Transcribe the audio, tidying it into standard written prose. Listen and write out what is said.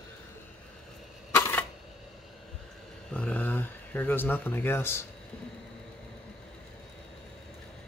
But here goes nothing, I guess.